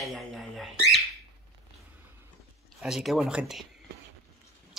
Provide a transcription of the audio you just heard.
Ay, ay, ay, ay. Así que bueno, gente.